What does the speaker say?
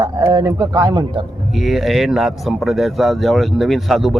नेमकं काय म्हणतात? हे नाथ संप्रदायाचा ज्यावेळेस नवीन साधू.